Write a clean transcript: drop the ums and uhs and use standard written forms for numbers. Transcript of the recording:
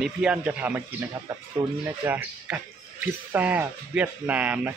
นี้พี่อั้นจะพามากินนะครับ กับตัวนี้นะจ๊ะกับพิซซ่าเวียดนามนะ